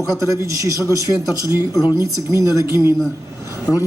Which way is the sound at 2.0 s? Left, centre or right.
Right.